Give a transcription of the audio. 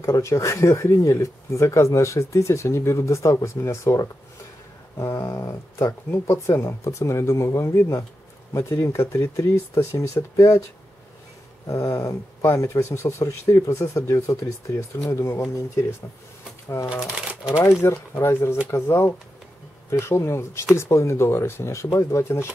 Короче, охренели. Заказ на 6000, они берут доставку с меня 40. Так, ну по ценам. По ценам, я думаю, вам видно. Материнка 3375, память 844, процессор 933. Остальное, думаю, вам не интересно. Razer заказал. Пришел мне он 4,5 доллара, если не ошибаюсь. Давайте начнем.